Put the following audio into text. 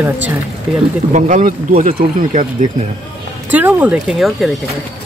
अच्छा है। फिर अभी देखो। बंगाल में 2024 में क्या देखने हैं? तृणमूल देखेंगे और क्या देखेंगे।